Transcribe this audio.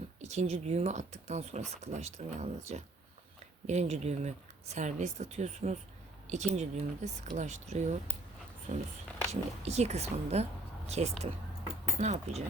İkinci düğümü attıktan sonra sıkılaştırın yalnızca. Birinci düğümü serbest atıyorsunuz. İkinci düğümü de sıkılaştırıyorsunuz. Şimdi iki kısmını da kestim. Ne yapacağım?